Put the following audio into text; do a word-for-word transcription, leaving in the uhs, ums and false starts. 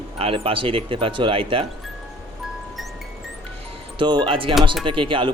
আর পাশেই দেখতে পাচ্ছ রায়তা। তো আজকে আমার সাথে কে কে আলু।